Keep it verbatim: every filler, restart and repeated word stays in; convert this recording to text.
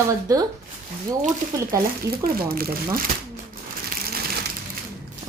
వద్దు, beautiful colour. ఇది కూడా బాగుంది కదమ్మా.